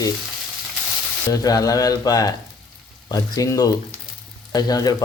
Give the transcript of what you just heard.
కొంచెం అల్లం వెల్లిపాయ, పచ్చింగు, చెంచాలు.